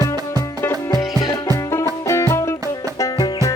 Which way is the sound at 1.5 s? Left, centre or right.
Left.